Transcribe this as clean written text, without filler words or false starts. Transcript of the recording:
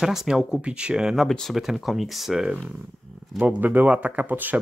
Raz miał kupić, nabyć sobie ten komiks, bo by była taka potrzeba.